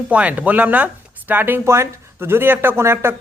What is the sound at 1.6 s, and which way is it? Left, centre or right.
Speech, right.